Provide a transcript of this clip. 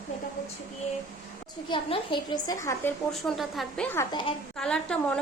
এটা হচ্ছে গিয়ে আপনার এই ড্রেসের হাতের পোর্শনটা থাকবে। হাতে এক কালারটা মনে